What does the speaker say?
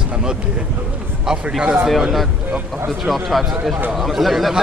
Are not there. Africans Because they are not of the 12 tribes of Israel.